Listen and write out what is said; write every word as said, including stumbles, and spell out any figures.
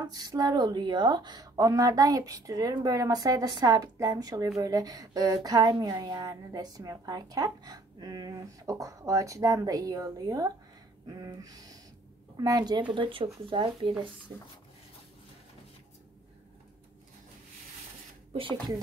Bantlar oluyor. Onlardan yapıştırıyorum. Böyle masaya da sabitlenmiş oluyor. Böyle e, kaymıyor yani resim yaparken. Hmm, o, o açıdan da iyi oluyor. Hmm. Bence bu da çok güzel bir resim. Bu şekilde.